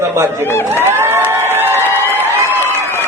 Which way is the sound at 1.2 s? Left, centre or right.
Right.